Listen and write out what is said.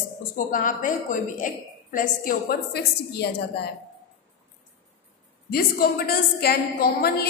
उसको कहाँ पे कोई भी एक प्लेस के ऊपर फिक्स्ड किया जाता है। This computers can commonly